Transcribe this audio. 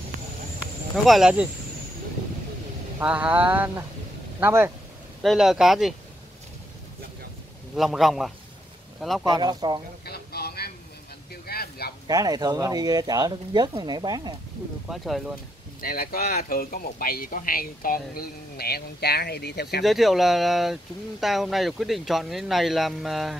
Nó gọi là gì? Nam ơi, đây là cá gì? Lòng ròng à? Cá lóc con. Cá lóc con. Cá lóc con á, mình kêu cá rồng. Cá này thường nó đi ra chợ nó cũng vớt này bán nè. Quá trời luôn. Này là có thường có một bầy có hai con mẹ con cha hay đi theo. Xin giới thiệu là chúng ta hôm nay được quyết định chọn cái này làm.